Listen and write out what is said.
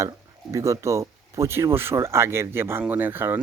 বিগত 25 বছর আগের যে ভাঙ্গনের কারণে।